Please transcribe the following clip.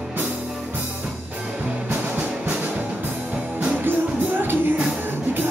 You got working, you got.